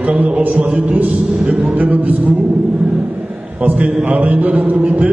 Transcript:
Quand nous avons choisi tous d'écouter nos discours, parce qu'en réunion de comité,